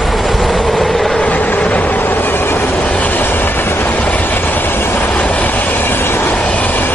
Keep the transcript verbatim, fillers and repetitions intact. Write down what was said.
(no speech)